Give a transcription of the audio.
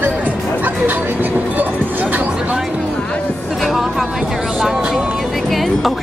So they all have like their relaxing music in.